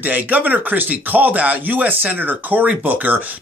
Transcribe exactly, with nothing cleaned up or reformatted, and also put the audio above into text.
Governor Christie called out U S Senator Cory Booker.